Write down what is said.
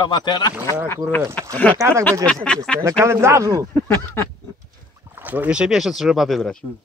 Matera. A kurde, na plakatach będzie, na kalendarzu. No, jeszcze miesiąc trzeba wybrać.